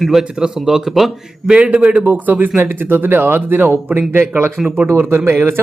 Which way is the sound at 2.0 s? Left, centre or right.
Right.